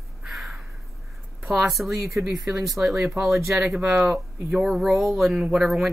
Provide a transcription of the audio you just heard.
Possibly you could be feeling slightly apologetic about your role and whatever went